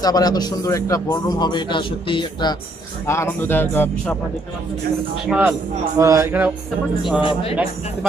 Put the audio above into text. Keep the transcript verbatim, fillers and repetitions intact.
আবার এত সুন্দর একটা বলরুম হবে, এটা সত্যি একটা আনন্দদায়ক বিষয়। আপনারা দেখতে পাচ্ছেন এখানে বিশাল, এখানে ম্যাক্সিমাম।